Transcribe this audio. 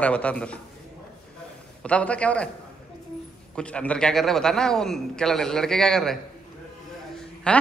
रहा है बता अंदर, बता बता क्या हो रहा है, कुछ अंदर क्या कर रहे हैं बता ना। वो क्या लड़के क्या कर रहे हैं? हैं?